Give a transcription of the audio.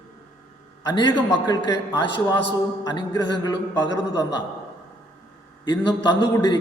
അനേകം മക്കൾക്ക് ആശ്വാസവും അനുഗ്രഹങ്ങളും പകർന്നു തന്ന, ഇന്നും തന്നുകൊണ്ടിരിക്കുന്ന.